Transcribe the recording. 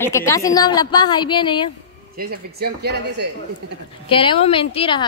El que casi no habla paja, ahí viene ya. Ciencia ficción quieren, dice. Queremos mentiras.